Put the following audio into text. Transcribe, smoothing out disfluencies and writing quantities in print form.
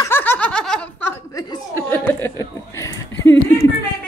Fuck this shit.